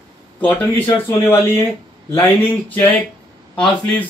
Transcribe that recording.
Cotton की shirts होने वाली हैं, lining, check, half sleeve.